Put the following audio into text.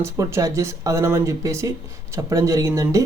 Transport charges అదనం అని చెప్పేసి చెప్పడం జరిగిందండి.